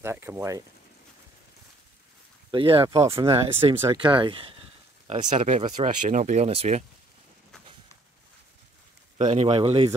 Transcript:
That can wait. But yeah, apart from that, it seems okay. It's had a bit of a thrashing, I'll be honest with you. But anyway, we'll leave